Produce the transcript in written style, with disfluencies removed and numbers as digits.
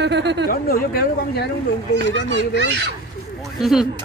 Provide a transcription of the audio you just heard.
Cho nửa cho kéo con xe nó đường cù cho nửa cho kéo.